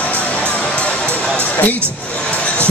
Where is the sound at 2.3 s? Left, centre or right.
Left.